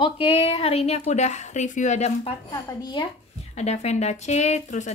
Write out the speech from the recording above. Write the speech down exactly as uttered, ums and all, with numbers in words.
Oke, hari ini aku udah review ada empat, Kak, tadi ya. Ada Vendace, terus.